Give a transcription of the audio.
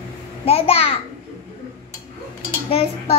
Dada. There's.